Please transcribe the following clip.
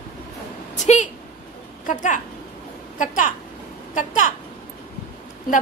சீ கக்கா கக்கா கக்கா. இந்த.